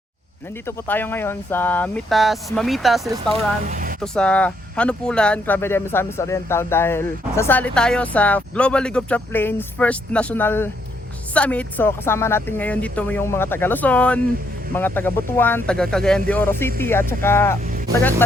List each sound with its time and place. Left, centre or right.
0.9 s speech: centre
3.7 s a sound: right
4.0 s speech: centre